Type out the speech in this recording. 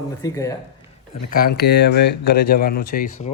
નથી ગયા અને કારણ કે હવે ઘરે જવાનું છે ઈસરો.